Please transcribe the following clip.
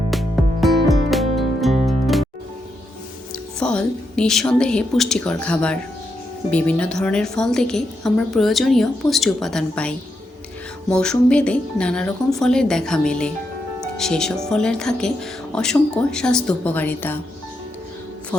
ফল নিঃসন্দেহে পুষ্টিকর খাবার। বিভিন্ন ধরনের ফল থেকে আমরা প্রয়োজনীয় পুষ্টি উপাদান পাই। মৌসুম ভেদে নানা রকম ফলের দেখা মেলে। সেসব ফলের থাকে অসংখ্য স্বাস্থ্য উপকারিতা।